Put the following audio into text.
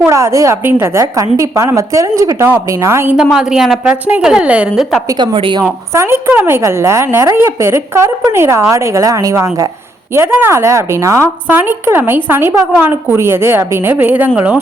கூடாது அப்படின்றத கண்டிப்பா நம்ம தெரிஞ்சுக்கிட்டோம் அப்படின்னா இந்த மாதிரியான பிரச்சனைகள்ல இருந்து தப்பிக்க முடியும். சனிக்கிழமைகள்ல நிறைய பேர் கருப்பு நிற ஆடைகளை அணிவாங்க. எதனால அப்படின்னா சனிக்கிழமை சனி பகவானுக்குரியது அப்படின்னு வேதங்களும்